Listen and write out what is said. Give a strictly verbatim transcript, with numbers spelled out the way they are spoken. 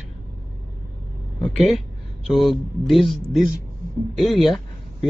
Okay, so this this area.